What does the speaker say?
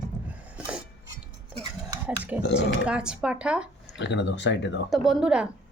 তো আজকে হচ্ছে গাছ পাঠা। এখানে দাও, সাইডে দাও। তো বন্ধুরা।